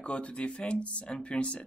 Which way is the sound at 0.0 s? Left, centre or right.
Left.